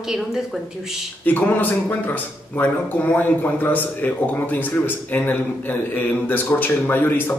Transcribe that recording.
Quiero un descuentiush. ¿Y cómo nos encuentras? Bueno, ¿cómo encuentras o cómo te inscribes? En Descorche el Mayorista.